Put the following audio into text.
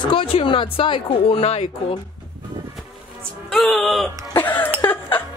Skočim na cajku u najku.